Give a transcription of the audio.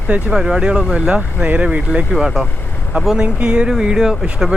പ്രത്യേകിച്ച് പരിപാടികളൊന്നുമില്ല, നേരെ വീട്ടിലേക്ക് പോകാട്ടോ. അപ്പോൾ നിങ്ങൾക്ക് ഈ ഒരു വീഡിയോ.